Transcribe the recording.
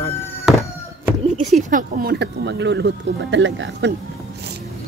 Pinag-isipan ko muna kung magluluto ba talaga ako.